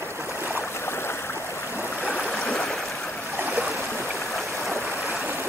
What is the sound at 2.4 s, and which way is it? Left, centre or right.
Stream, centre.